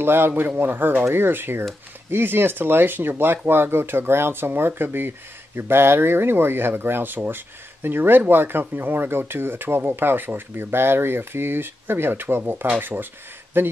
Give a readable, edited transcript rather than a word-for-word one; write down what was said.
Loud, we don't want to hurt our ears here. Easy installation. Your black wire go to a ground somewhere. It could be your battery or anywhere you have a ground source. Then your red wire come from your horn and go to a 12-volt power source. It could be your battery, a fuse, wherever you have a 12-volt power source. Then you